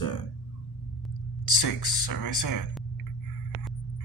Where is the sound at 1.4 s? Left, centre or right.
Left.